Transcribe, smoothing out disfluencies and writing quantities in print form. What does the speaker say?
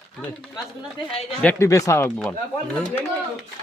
ব্যক্তি বেচা বল।